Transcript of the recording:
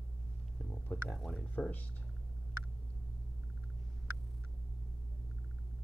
And we'll put that one in first.